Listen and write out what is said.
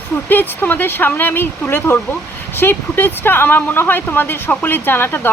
Footage তোমাদের সামনে আমি তুলে ধরবো, সেই ফুটেজটা আমার মনে হয় তোমাদের সকলের জানাটা দরকার।